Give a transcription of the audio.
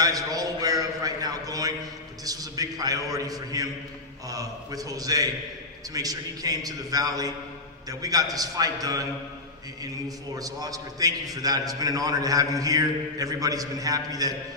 Guys are all aware of right now going, but this was a big priority for him with Jose to make sure he came to the Valley, that we got this fight done and move forward. So Oscar, thank you for that. It's been an honor to have you here. Everybody's been happy that